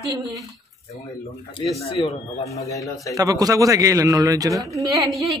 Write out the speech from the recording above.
এবং এই লোনটা নবান্ন গেল। তারপর কোথায় কোথায় গিয়েছিলেন লোনের জন্য? মেয়ে নিজেই।